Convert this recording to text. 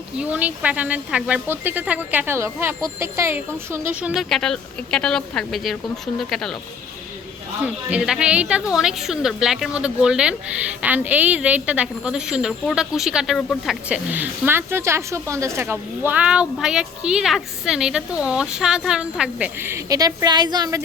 Unique প্যাটার্নের থাকবে, আর প্রত্যেকটা থাকবে ক্যাটালগ। হ্যাঁ, প্রত্যেকটা এরকম সুন্দর সুন্দর ক্যাটালগ থাকবে, যেরকম সুন্দর ক্যাটালগ। এই যে দেখেন, এইটা তো অনেক সুন্দর, ব্ল্যাকের মধ্যে গোল্ডেন। অ্যান্ড এই রেডটা দেখেন কত সুন্দর, পুরোটা কুশি কাটার উপর থাকছে, মাত্র 450 টাকা। ওয়াও ভাইয়া কি রাখছেন, এটা তো অসাধারণ থাকবে। এটার প্রাইসও আমরা।